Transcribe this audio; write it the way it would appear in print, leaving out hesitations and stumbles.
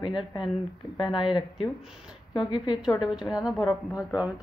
Inner पहनाए रखती हूँ, क्योंकि फिर छोटे बच्चों के साथ ना बहुत बहुत प्रॉब्लम।